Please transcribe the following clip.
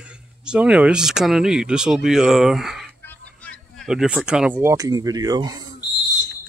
So anyway, this is kind of neat. This will be a different kind of walking video.